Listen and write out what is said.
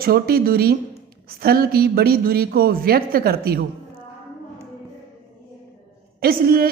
छोटी दूरी स्थल की बड़ी दूरी को व्यक्त करती हो। इसलिए।